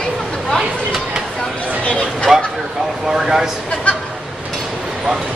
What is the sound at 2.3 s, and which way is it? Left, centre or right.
Speech, centre.